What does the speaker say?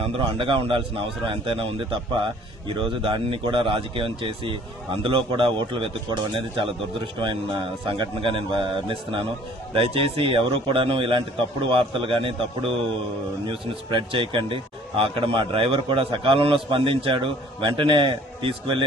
అందరం అండగా ఉండాల్సిన అవసరం ఎంతైనా ఉంది తప్ప ఈ రోజు దాన్ని కూడా రాజకీయం చేసి అందులో కూడా ఓట్లు వెతుక్కోవడం అనేది చాలా దురదృష్టమైన సంఘటనగా నేను వర్ణిస్తున్నాను. దయచేసి ఎవరు కూడాను ఇలాంటి తప్పుడు వార్తలు కానీ తప్పుడు న్యూస్ను స్ప్రెడ్ చేయకండి. అక్కడ మా డ్రైవర్ కూడా సకాలంలో స్పందించాడు. వెంటనే తీసుకువెళ్లి.